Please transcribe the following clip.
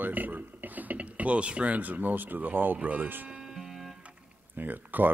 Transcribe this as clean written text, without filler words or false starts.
Wife were close friends of most of the Hall brothers. I got caught.